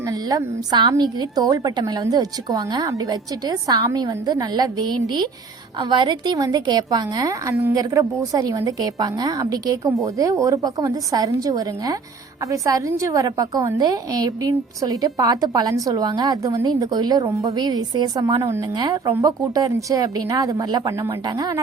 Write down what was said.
நல்லா சாமிக்கு தோள்பட்டை மேலே வந்து வச்சுக்குவாங்க. அப்படி வச்சுட்டு சாமி வந்து நல்லா வேண்டி வருத்தி வந்து கேட்பாங்க. அங்கே இருக்கிற பூசாரி வந்து கேட்பாங்க. அப்படி கேட்கும்போது ஒரு பக்கம் வந்து சரிஞ்சு வருங்க. அப்படி சரிஞ்சு வர பக்கம் வந்து எப்படின்னு சொல்லிட்டு பார்த்து பலன் சொல்லுவாங்க. அது வந்து இந்த கோயிலில் ரொம்பவே விசேஷமான ஒன்றுங்க. ரொம்ப கூட்டம் இருந்துச்சு அப்படின்னா அது மாதிரிலாம் பண்ண மாட்டாங்க. ஆனால்